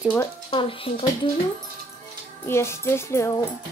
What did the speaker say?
Do it on Hankadoodle. Yes, this little